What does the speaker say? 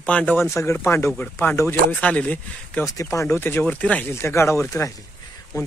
पांडवांचा गड पांडवगड. पांडव ज्यावेळेस आलेले त्यावेळेस ते पांडव त्याच्यावरती राहिलेले, त्या गडावरती राहिलेले. म्हणून.